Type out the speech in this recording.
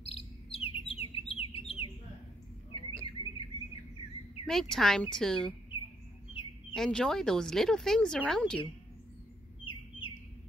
Make time to enjoy those little things around you.